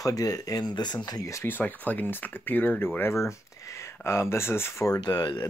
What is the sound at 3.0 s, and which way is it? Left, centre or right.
Speech, left.